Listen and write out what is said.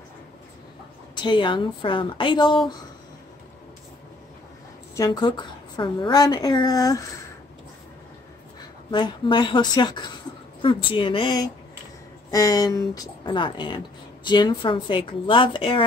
Taehyung from Idol, Jungkook from the Run era, my Hoseok from DNA, and, or not and, Jin from Fake Love era.